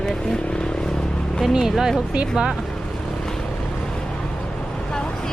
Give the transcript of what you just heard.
แบบนี้ ตัวนี้ 160 บ่ 160